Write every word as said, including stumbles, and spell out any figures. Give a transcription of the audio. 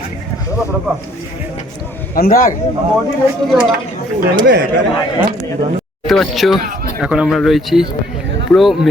অনুরাগ। দেখতে পাচ্ছ, এখন আমরা রয়েছি পুরো।